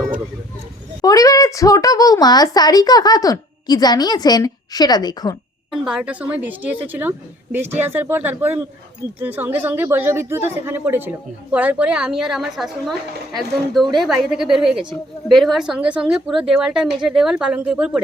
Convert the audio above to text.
পরিবারের ছোট বৌমা সারিকা খাতুন কি জানিয়েছেন সেটা দেখুন। 12টার সময় বৃষ্টি এসেছিল। বৃষ্টি আসার পর তারপর সঙ্গে সঙ্গে বজ্রবিদ্যুৎও সেখানে পড়েছিল। পড়ার পরে আমি আর আমার শাশুমা একদম দৌড়ে বাইরে থেকে বের হয়ে গেছি। বের হওয়ার সঙ্গে সঙ্গে পুরো দেওয়ালটা, মেঝের দেওয়াল পালঙ্কের উপর পড়ে।